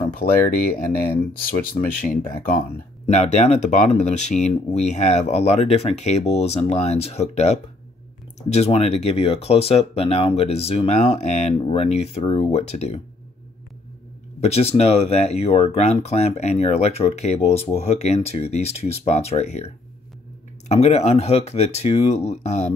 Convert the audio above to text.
Polarity and then switch the machine back on. Now down at the bottom of the machine, we have a lot of different cables and lines hooked up. Just wanted to give you a close-up, but now I'm going to zoom out and run you through what to do. But just know that your ground clamp and your electrode cables will hook into these two spots right here. I'm going to unhook the two